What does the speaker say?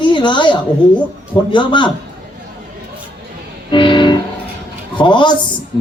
นี่เลยอ่ะโอ้โหคนเยอะมาก ขอ